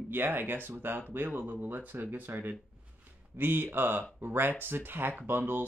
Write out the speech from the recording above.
Yeah, I guess without the wheel, let's get started. The Ratzattack bundle